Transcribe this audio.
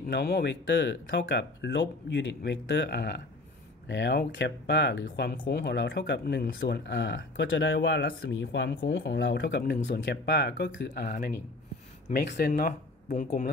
Normal vector เท่ากับลบ unit vector r แล้ว kappa หรือความโค้งของเราเท่ากับ 1 ส่วน r ก็จะได้ว่ารัศมีความโค้งของเราเท่ากับ 1 ส่วน kappa ก็คือ r นั่นเอง make sense เนาะวงกลม.